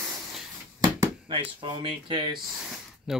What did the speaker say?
Nice foamy case. No.